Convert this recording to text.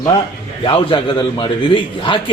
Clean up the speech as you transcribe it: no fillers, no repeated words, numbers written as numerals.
ಯಾವ ಜಾಗದಲ್ಲಿ ಮಾಡಿದಿರಿ, ಯಾಕೆ?